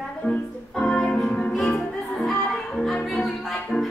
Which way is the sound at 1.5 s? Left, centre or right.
Centre.